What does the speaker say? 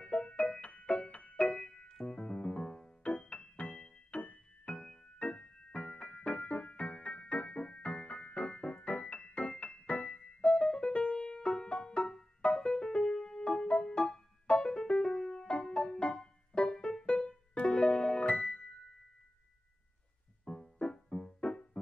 (no speech)